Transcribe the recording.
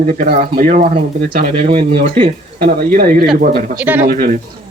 దగ్గర మయూర వాహనం ఉంటుంది, చాలా వేగమైంది కాబట్టి ఆయన రయ్యన ఎగిరి వెళ్ళిపోతాడు ఫస్ట్ మొదటి.